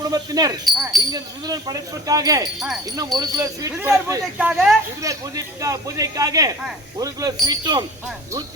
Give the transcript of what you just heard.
குடும்பத்தினர் இங்கு விதுரர் படைப்பிற்காக இன்னும் 1 கிலோ ஸ்வீட் விதுரர் பூஜைக்காக விதுரர் பூஜைக்காக 1 கிலோ ஸ்வீட்டும்.